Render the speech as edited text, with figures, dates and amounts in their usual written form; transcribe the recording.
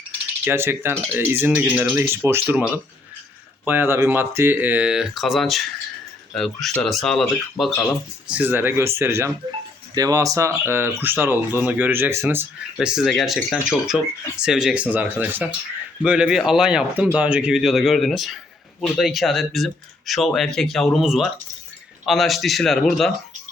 Gerçekten izinli günlerimde hiç boş durmadım. Bayağı da bir maddi kazanç kuşlara sağladık. Bakalım, sizlere göstereceğim. Devasa kuşlar olduğunu göreceksiniz ve siz de gerçekten çok çok seveceksiniz arkadaşlar. Böyle bir alan yaptım. Daha önceki videoda gördünüz. Burada iki adet bizim şov erkek yavrumuz var. Anaç dişiler burada.